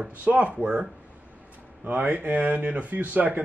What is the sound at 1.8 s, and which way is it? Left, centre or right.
Speech, right.